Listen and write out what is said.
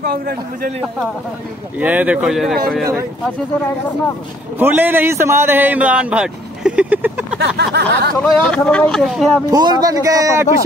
मुझे नहीं। ये देखो ये देखो ये देखो, अच्छे से राइड करना। फूले नहीं समा रहे इमरान भट्ट। चलो यार चलो भाई, देखते हैं अभी फूल बन गए हैं।